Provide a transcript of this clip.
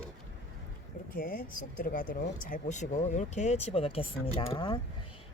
이렇게 쑥 들어가도록 잘 보시고 이렇게 집어넣겠습니다.